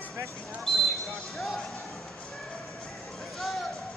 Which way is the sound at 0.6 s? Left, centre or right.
Centre.